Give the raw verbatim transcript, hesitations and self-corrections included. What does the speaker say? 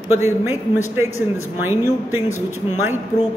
But they make mistakes in these minute things which might prove